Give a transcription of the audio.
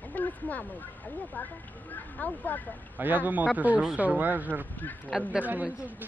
Это мы с мамой. А где папа? А у папа? А я думал, Папа ты ушел живая жар-птица. Отдохнуть.